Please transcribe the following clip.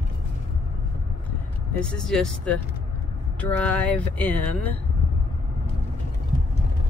This is just the drive in.